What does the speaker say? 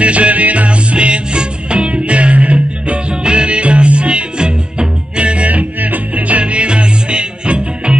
Nie dzieli nas nic, nie, dzieli nas nic, nie, nie, nie, nie dzieli nas nic.